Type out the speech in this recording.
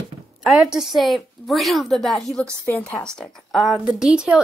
I have to say, right off the bat, he looks fantastic. The detail